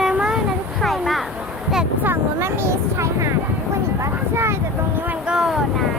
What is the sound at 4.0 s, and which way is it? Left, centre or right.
Speech, right.